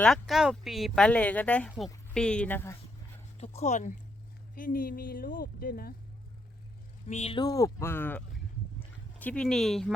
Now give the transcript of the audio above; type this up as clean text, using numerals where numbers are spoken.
รัก9 ปีป้าเลก็ได้6 ปีนะคะ ทุกคน พี่นีมีรูปด้วยนะ มีรูป ที่พี่นี